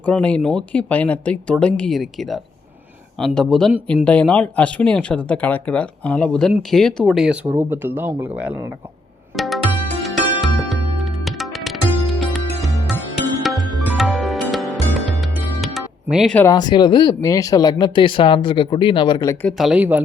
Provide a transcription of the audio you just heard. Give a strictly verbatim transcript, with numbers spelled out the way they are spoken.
சுக்கிரனை நோக்கி பயணத்தை தொடங்கி இருக்கிறார். அந்த புதன் இன்றைய நாள் அஸ்வினி நட்சத்திரத்தை கடக்கிறார். அதனால் புதன் கேதுவுடைய ஸ்வரூபத்தில் தான் உங்களுக்கு வேலை நடக்கும். மேஷ ராசி அல்லது மேஷ லக்னத்தை சார்ந்திருக்கக்கூடிய நபர்களுக்கு தலைவலி.